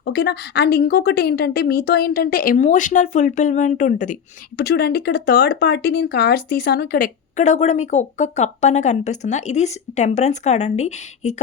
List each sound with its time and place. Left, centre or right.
0.0 s a woman's voice: left